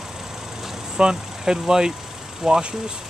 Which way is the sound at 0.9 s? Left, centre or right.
Centre.